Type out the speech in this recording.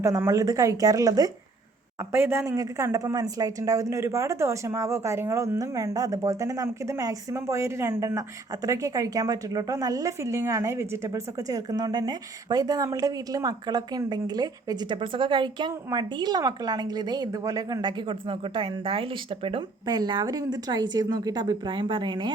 കേട്ടോ നമ്മളിത് കഴിക്കാറുള്ളത്. അപ്പോൾ ഇതാ നിങ്ങൾക്ക് കണ്ടപ്പോൾ മനസ്സിലായിട്ടുണ്ടാവും, ഇതിന് ഒരുപാട് ദോശമാവോ കാര്യങ്ങളോ ഒന്നും വേണ്ട. അതുപോലെ തന്നെ നമുക്കിത് മാക്സിമം പോയൊരു രണ്ടെണ്ണം അത്രയൊക്കെ കഴിക്കാൻ പറ്റുള്ളൂ കേട്ടോ. നല്ല ഫില്ലിംഗ് ആണ് വെജിറ്റബിൾസൊക്കെ ചേർക്കുന്നതുകൊണ്ട് തന്നെ. അപ്പോൾ ഇത് നമ്മളുടെ വീട്ടിൽ മക്കളൊക്കെ ഉണ്ടെങ്കിൽ, വെജിറ്റബിൾസൊക്കെ കഴിക്കാൻ മടിയുള്ള മക്കളാണെങ്കിൽ ഇതുപോലെയൊക്കെ ഉണ്ടാക്കി കൊടുത്ത് നോക്കൂ കേട്ടോ, എന്തായാലും ഇഷ്ടപ്പെടും. അപ്പോൾ എല്ലാവരും ഇത് ട്രൈ ചെയ്ത് നോക്കിയിട്ട് അഭിപ്രായം പറയണേ.